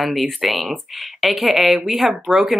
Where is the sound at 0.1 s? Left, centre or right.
Centre.